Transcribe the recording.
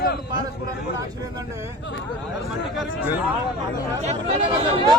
పారేసుకోవడానికి కూడా యాక్షన్ ఏంటంటే.